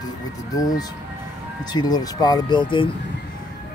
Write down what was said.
With the duals. You can see the little spotter built in.